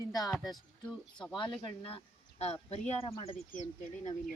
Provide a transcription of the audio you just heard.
ಆದಷ್ಟು ಸವಾಲುಗಳನ್ನ ಪರಿಹಾರ ಮಾಡೋದಕ್ಕೆ ಅಂತೇಳಿ ನಾವಿಲ್ಲಿ.